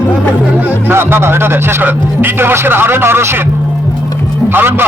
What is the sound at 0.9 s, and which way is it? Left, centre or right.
A man's voice, right.